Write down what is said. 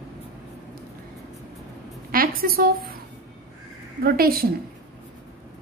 Axis of rotation.